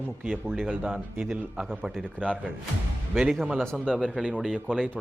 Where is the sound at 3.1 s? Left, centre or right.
Centre.